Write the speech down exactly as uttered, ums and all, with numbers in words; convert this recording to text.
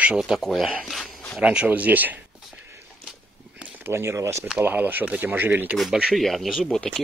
Что вот такое. Раньше вот здесь планировалось, предполагалось, что вот эти можжевельники будут большие, а внизу будут такие.